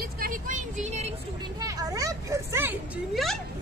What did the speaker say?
का ही कोई engineering student है। अरे फिर से इंजीनियर?